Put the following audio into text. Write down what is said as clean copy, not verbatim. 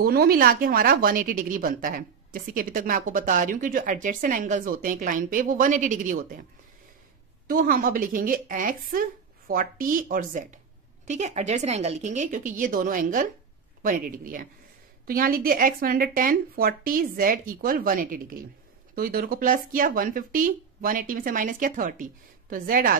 दोनों मिला के हमारा 180 डिग्री बनता है। जैसे कि अभी तक मैं आपको बता रही हूँ कि जो एडजेसेंट एंगल्स होते हैं एक लाइन पे वो 180 डिग्री होते हैं। तो हम अब लिखेंगे x, 40 और z, ठीक है, एडजेसेंट एंगल लिखेंगे क्योंकि ये दोनों एंगल 180 डिग्री है। तो यहाँ लिख दिया x 110, 40, z equal 180 degree. तो ये दोनों को प्लस किया 150, 180 में से माइनस किया 30, तो z आ